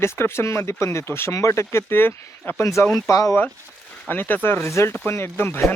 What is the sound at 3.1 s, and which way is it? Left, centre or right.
Bell, left.